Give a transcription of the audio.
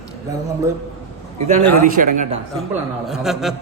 കാരണം നമ്മൾ ഇതാണ് രതീഷ് ചേട്ടൻ കേട്ടാ, സിമ്പിളാണ് ആള്.